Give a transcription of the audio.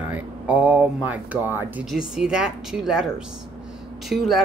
Oh my God. Did you see that? Two letters. Two letters.